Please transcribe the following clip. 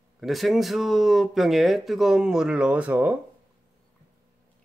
근데 생수병에 뜨거운 물을 넣어서